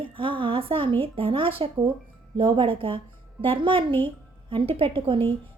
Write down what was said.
ఆ ఆసామి ధనాశకు లోబడక ధర్మాన్ని అంటిపెట్టుకొని.